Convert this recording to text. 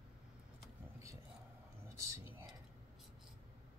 Okay, let's see.